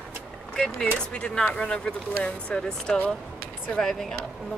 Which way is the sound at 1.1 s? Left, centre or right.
Centre.